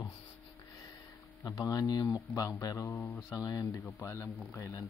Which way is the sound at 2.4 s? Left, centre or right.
Left.